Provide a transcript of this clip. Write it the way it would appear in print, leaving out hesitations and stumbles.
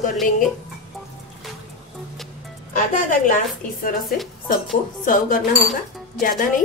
कर लेंगे। आधा आधा ग्लास इस तरह से सबको सर्व करना होगा, ज्यादा नहीं।